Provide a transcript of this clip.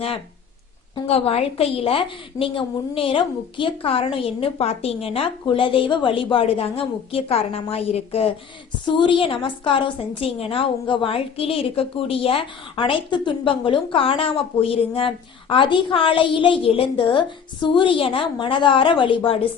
உங்கள் வாழ்க்கையில் நீங்கள் முன்னேற முக்கிய காரணம் என்ன பார்த்தீங்கன்னா குலதெய்வ வழிபாடு தாங்க முக்கிய காரணமாக இருக்குது. சூரிய நமஸ்காரம் செஞ்சீங்கன்னா உங்கள் வாழ்க்கையில் இருக்கக்கூடிய அனைத்து துன்பங்களும் காணாமல் போயிருங்க. அதிகாலையில் எழுந்து சூரியனை மனதார வழிபாடு.